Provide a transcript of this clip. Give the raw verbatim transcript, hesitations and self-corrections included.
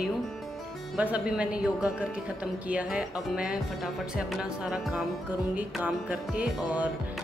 हूँ। बस अभी मैंने योगा करके ख़त्म किया है। अब मैं फटाफट से अपना सारा काम करूँगी, काम करके और।